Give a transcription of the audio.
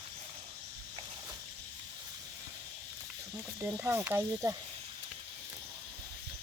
สมกับเดินทางไกลอยู่จ้ะ